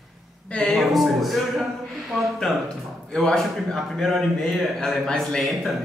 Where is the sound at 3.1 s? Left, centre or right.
Centre.